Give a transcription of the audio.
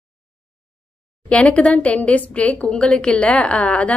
எனக்கு தான் 10 days break, உங்களுக்கு இல்லை. அதான்.